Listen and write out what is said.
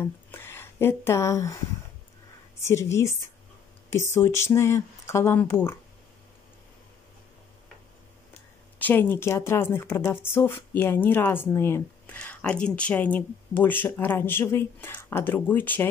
Это сервиз песочная каламбур. Чайники от разных продавцов, и они разные. Один чайник больше оранжевый, а другой чайник.